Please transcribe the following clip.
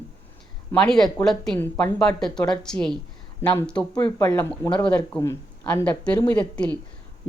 மனித குலத்தின் பண்பாட்டுத் தொடர்ச்சியை நம் தொப்புள் பள்ளம் உணர்வதற்கும், அந்தப் பெருமிதத்தில்.